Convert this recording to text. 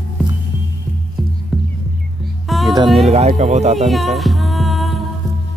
इधर नीलगाय का बहुत आतंक है।